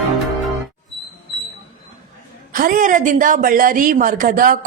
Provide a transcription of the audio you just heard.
ಹರಿಹರದಿಂದ ಬಳ್ಳಾರಿ ಮಾರ್ಗದ.